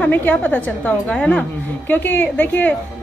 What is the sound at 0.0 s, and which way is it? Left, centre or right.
A woman's voice, left.